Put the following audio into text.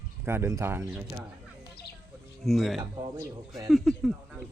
ค่าเดินทางนะครับ ใช่ เหนื่อย กลับพอไหมเนี่ย600,000